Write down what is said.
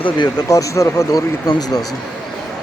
Bir yerde karşı tarafa doğru gitmemiz lazım.